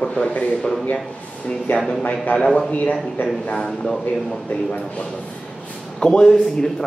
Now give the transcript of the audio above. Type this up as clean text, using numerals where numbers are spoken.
Por todo el Caribe colombiano, iniciando en Maicao, La Guajira, y terminando en Montelíbano, Córdoba. ¿Cómo debe seguir el trabajo?